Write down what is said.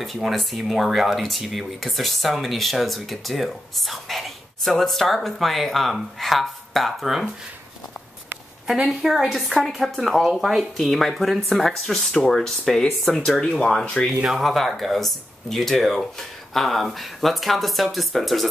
If you want to see more reality TV week, because there's so many shows we could do. So many. So let's start with my half bathroom. And in here, I just kind of kept an all-white theme. I put in some extra storage space, some dirty laundry. You know how that goes. You do. Let's count the soap dispensers.